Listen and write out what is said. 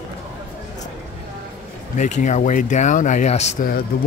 Making our way down, I asked the